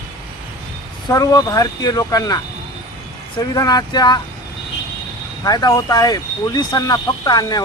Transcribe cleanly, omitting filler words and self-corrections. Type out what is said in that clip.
सर्व भारतीय लोकांना संविधानाचा फायदा होत आहे, पोलिसांना फक्त अन्याय.